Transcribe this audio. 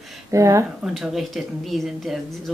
unterrichteten, die sind ja so.